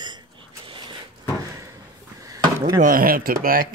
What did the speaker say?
We're going to have to back